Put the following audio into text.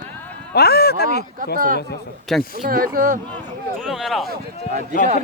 와, 까비. 좋았어, 좋았어, 좋았어. 그냥 조용해라. 아, 니가.